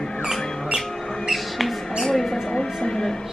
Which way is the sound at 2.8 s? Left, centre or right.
Centre.